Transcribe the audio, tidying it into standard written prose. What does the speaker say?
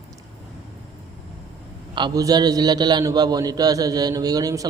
আবু যাৰ ৰাদিয়াল্লাহু তাআলা আনহুৰ পৰা বৰ্ণিত আছে যে, নবী কৰিম।